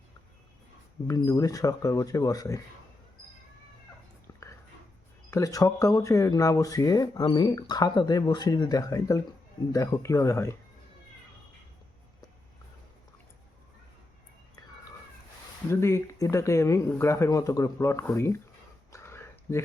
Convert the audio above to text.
বিন্দুগুলি ছক কাগজে বসাই। তাহলে ছক কাগজে না বসিয়ে আমি খাতাতে বসিয়ে যদি দেখাই, তাহলে দেখো কীভাবে হয়। যদি এটাকে আমি গ্রাফের মতো করে প্লট করি,